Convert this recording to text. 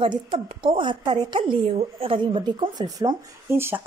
غادي تطبقوا هاد الطريقة اللي غادي نوريكم في ال flan ان شاء.